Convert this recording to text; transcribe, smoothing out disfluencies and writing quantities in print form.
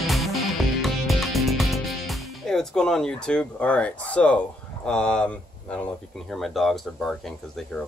Hey, what's going on, YouTube? Alright, so, I don't know if you can hear my dogs, they're barking because they hear a